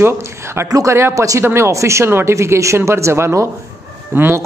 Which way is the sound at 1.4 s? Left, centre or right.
Right.